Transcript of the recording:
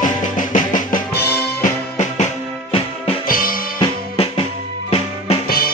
(no speech)